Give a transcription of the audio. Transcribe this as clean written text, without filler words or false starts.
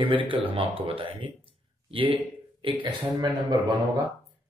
Numerical हम आपको बताएंगे। ये एक असाइनमेंट नंबर 1 होगा।